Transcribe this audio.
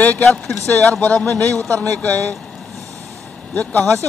एक यार फिर से यार बर्फ में नहीं उतरने का है। ये कहाँ से।